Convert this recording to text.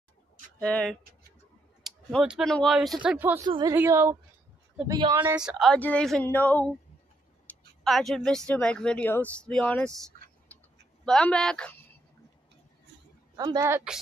Hey. No, it's been a while since I posted a video. To be honest, I didn't even know I should miss to make videos, to be honest. But I'm back. I'm back.